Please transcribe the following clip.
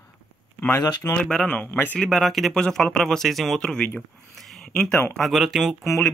Mas eu acho que não libera não. Mas se liberar aqui depois eu falo pra vocês em um outro vídeo. Então, agora eu tenho como liberar.